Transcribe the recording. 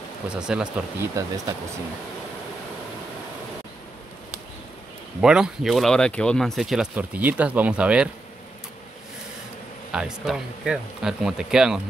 Pues hacer las tortillitas de esta cocina. Bueno, llegó la hora de que Osman se eche las tortillitas. Vamos a ver. Ahí está. ¿Cómo me quedan? A ver cómo te quedan, Osman.